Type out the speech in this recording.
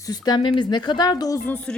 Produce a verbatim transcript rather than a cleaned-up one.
Süslenmemiz ne kadar da uzun sürüyor.